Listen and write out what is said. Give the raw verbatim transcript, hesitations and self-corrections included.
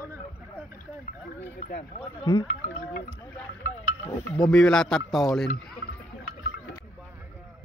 หืม บ่มีเวลาตัดต่อเลย